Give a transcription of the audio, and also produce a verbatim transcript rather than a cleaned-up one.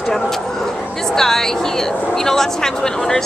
This guy, he, you know, lots of times when owners